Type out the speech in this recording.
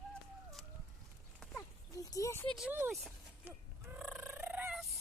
Так, тільки я ж віджмусь. Ну, раз.